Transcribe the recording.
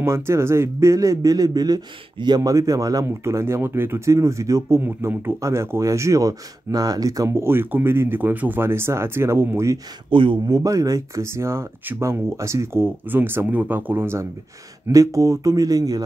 Commentaire eza ebele ebele ebele, ya mabe mpe ya malamu. Tolandi yango, toye totie bino video mpo motu na motu ame ya koréagir na likambo oyo ekomeli ndeko na biso Vanessa, atika na bomoi oyo mobali na ye Christian Tshibangu asili kozongisa molimo epai ya Nkolo Nzambe. Ndeko, tomilengela.